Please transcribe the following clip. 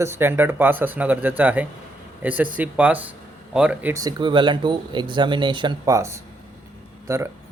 Standard pass असणं गरजेचं आहे. SSC pass or its equivalent to examination pass. तर.